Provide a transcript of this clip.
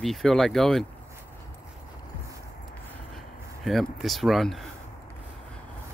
If you feel like going. Yep, this run.